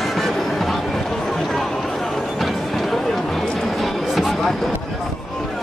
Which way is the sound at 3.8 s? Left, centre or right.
Centre.